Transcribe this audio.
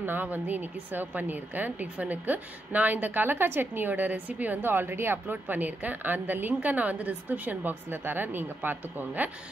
நான் வந்து இன்றைக்கி சர்வ் பண்ணியிருக்கேன் டிஃபனுக்கு. நான் இந்த கலக்கா சட்னியோட ரெசிபி வந்து ஆல்ரெடி அப்லோட் பண்ணியிருக்கேன். அந்த லிங்க்கை நான் வந்து டிஸ்கிரிப்ஷன் பாக்ஸில் தரேன், நீங்கள் பார்த்துக்கோங்க.